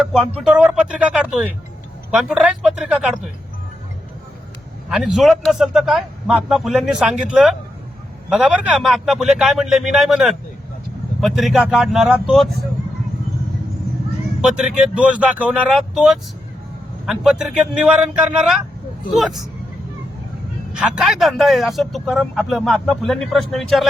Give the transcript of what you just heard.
कॉम्प्युटरवर पत्रिका काढतोय, कॉम्प्युटराईज पत्रिका काढतोय आणि जुळत नसेल तर काय? महात्मा फुलेंनी सांगितलं बघा बरं का, महात्मा फुले काय म्हणले, मी नाही म्हणत. पत्रिका काढणारा तोच, पत्रिकेत दोष दाखवणारा तोच आणि पत्रिकेत निवारण करणारा तोच. हा काय धंदा आहे असं तुकाराम आपलं महात्मा फुलेंनी प्रश्न विचारला.